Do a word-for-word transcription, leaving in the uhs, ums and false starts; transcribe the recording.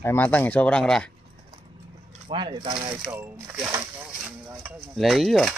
Ayo matang iso ora ngrah. Wah, ya ta iso, iso. Lah iya.